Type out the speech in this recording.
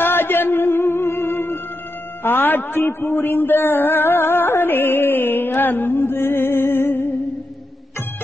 ராஜன் ஆட்சி புரிந்தானே அன்று.